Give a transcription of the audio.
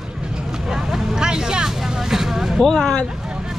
看一下。波兰。